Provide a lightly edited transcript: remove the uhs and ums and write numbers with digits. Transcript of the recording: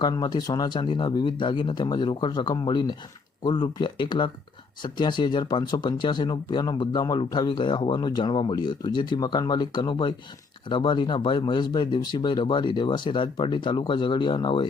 મકાનમાંથી સોના ચાંદીના વિવિધ દાગીના તેમજ રોકડ રકમ મળીને કુલ રૂપિયા 1,87,585 રૂપિયાનો મુદ્દામાલ ઉઠાવી ગયા હોવાનું જાણવા મળ્યું હતું. જેથી મકાન માલિક કનુભાઈ રબારીના ભાઈ મહેશભાઈ દેવસીભાઈ રબારી, રહેવાસી રાજપારડી, તાલુકા ઝઘડિયાનાઓએ.